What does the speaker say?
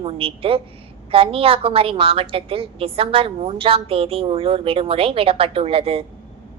முன்னிட்டு கன்னியாகுமரி மாவட்டத்தில் டிசம்பர் 3ஆம் தேதி உள்ளூர் விடுமுறை விடப்பட்டுள்ளது.